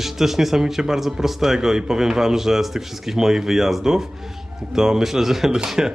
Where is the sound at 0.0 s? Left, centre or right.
Centre.